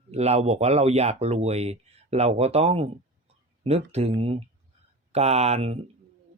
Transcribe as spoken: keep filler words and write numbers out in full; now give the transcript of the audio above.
เราบอกว่าเราอยากรวย เราก็ต้อง นึกถึง การ